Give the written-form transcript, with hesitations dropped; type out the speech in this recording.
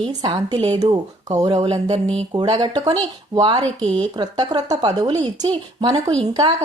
శాంతి లేదు. కౌరవులందరినీ కూడగట్టుకొని వారికి క్రొత్త క్రొత్త పదవులు ఇచ్చి మనకు ఇంకా